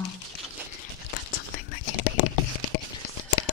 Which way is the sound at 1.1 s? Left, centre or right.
Left.